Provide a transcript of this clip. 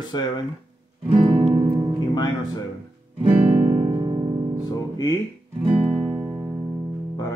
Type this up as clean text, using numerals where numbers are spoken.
7 y minor 7. So E para